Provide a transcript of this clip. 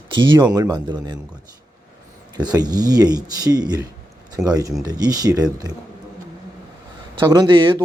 D형을 만들어내는 거지. 그래서 2H1 생각해 주면 돼. EC1 해도 되고. 자, 그런데 얘도